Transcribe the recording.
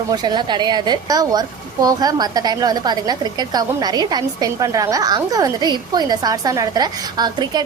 ப்ரொமோஷன்லாம் கிடையாது. ஒர்க் போக மற்ற டைம்ல வந்து பார்த்தீங்கன்னா கிரிக்கெட்காகவும் நிறைய டைம் ஸ்பெண்ட் பண்ணுறாங்க. அங்கே வந்துட்டு இப்போ இந்த சார்ஸா நடத்துகிற கிரிக்கெட்.